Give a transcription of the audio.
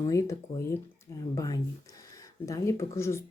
Такої бані. Далі покажу.